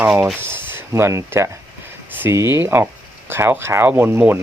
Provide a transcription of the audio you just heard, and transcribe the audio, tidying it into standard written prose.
เอาเหมือนจะ สีออกขาวๆหม่นๆ